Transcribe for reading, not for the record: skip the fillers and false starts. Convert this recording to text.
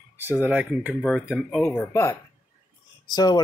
so that I can convert them over. But so what